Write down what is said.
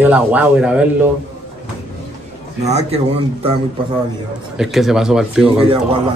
La guau ir a verlo. No, es que bueno, estaba muy pasado ya. Es que se pasó para el pico con todo.